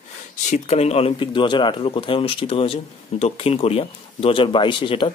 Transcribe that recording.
শীতকালীন অলিম্পিক 2018 কোথায় অনুষ্ঠিত হয়েছে? দক্ষিণ কোরিয়া। 2022-এ সেটা